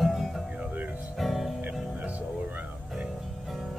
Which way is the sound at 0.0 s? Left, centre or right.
Centre.